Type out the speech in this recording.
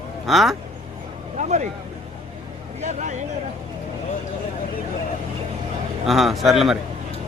ఆ? ఆహా, సర్లే మరి.